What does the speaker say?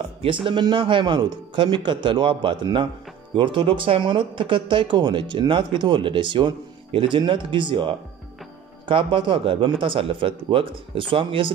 የእስልምና ሃይማኖት ከሚከተሉ አባትና የኦርቶዶክስ ሃይማኖት ተከታይ ከሆነች እናት የተወለደች ሲሆን የልጅነት ጊዜዋ ከአባቷ ጋር በምታሳልፍበት ወቅት እሷም።